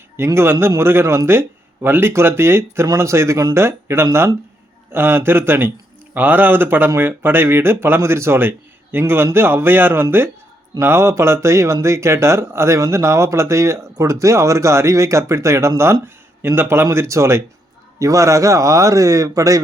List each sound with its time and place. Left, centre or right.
0.3 s speech: right
2.8 s a man's voice: right